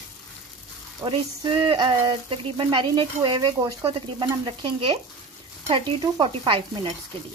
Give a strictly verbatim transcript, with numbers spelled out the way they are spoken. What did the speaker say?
और इस तकरीबन मैरिनेट हुए हुए गोश्त को तकरीबन हम रखेंगे thirty to forty five minutes के लिए।